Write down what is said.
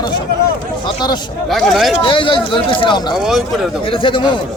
1700। এই যে ধরে আমরা। এটা ছেড়ে দেবো।